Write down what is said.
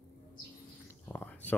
So.